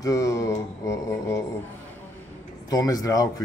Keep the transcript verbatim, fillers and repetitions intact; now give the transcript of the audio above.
Tome Zdravković.